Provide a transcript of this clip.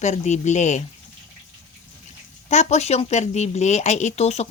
Perdible. Tapos yung perdible ay itusok.